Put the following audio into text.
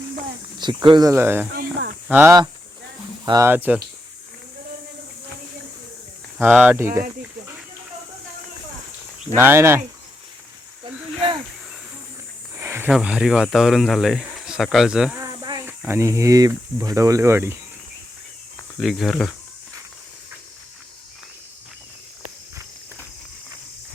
चिखल झाला आहे. हा हा, चल. हा, ठीक आहे. नाही नाही, काय भारी वातावरण झालंय सकाळचं. आणि ही भडवलेवाडी, आपली घरं.